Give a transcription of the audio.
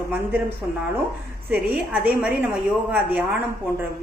மந்திரம் சொன்னாலும் சரி, அதே மாதிரி நம்ம யோகா தியானம் போன்ற.